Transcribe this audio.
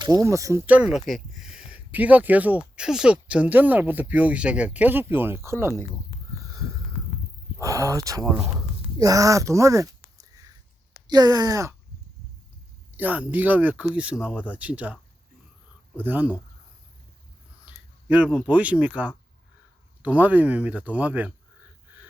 고구마 숨 잘라게. 비가 계속 추석 전전날부터 비 오기 시작해. 계속 비 오네. 큰일 났네, 이거. 아, 참말로. 야, 도마뱀. 야야야. 야, 니가 왜 거기서 나와다, 진짜. 어디 갔노? 여러분, 보이십니까? 도마뱀입니다. 도마뱀.